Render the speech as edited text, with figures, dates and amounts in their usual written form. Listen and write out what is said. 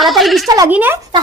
তাড়াতাড়ি বিষটা লাগিয়ে নে।